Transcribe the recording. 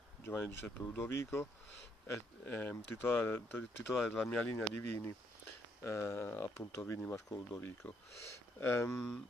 Giovanni Giuseppe Ludovico, è titolare della mia linea di vini, appunto Vini Marco Ludovico.